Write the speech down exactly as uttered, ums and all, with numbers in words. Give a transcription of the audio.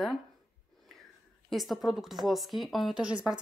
Jest to produkt włoski. On też jest bardzo